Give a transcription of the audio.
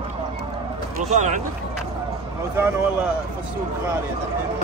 روتانا عندك؟ روتانا والله في السوق غالية دحين.